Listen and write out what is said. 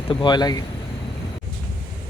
তো ভয় লাগে।